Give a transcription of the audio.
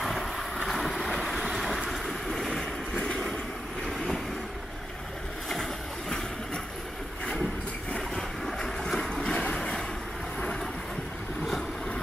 (no speech)